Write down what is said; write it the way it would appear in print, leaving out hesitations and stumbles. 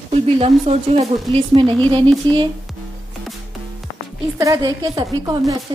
बिल्कुल भी लम्स और जो है गुठली इसमें नहीं रहनी चाहिए। इस तरह देखिए सभी को हमें अच्छे